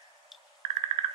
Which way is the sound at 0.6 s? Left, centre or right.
Right.